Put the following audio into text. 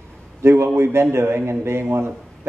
Do what we've been doing and being one of the